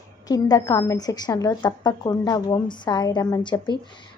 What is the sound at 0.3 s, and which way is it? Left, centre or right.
A woman's voice, centre.